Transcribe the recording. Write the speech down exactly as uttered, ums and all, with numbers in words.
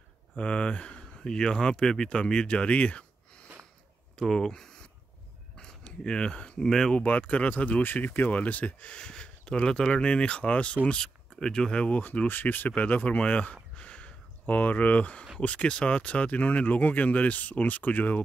यहाँ पे अभी तामीर जारी है। तो मैं वो बात कर रहा था दुरूद शरीफ के हवाले से, तो अल्लाह ताला ने इन्हें ख़ास उन्स जो है वो दुरूद शरीफ से पैदा फरमाया और उसके साथ साथ इन्होंने लोगों के अंदर इस उन्स को जो है वो।